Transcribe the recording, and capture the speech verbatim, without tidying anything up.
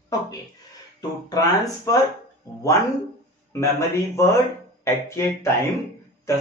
Okay. To transfer one memory word at a time, the